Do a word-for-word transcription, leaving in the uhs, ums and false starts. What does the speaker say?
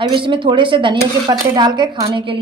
अब इसमें थोड़े से धनिए के पत्ते डाल के खाने के लिए।